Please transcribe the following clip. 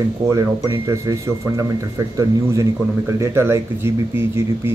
Call and open interest ratio, fundamental factor, news and economical data like GBP, GDP.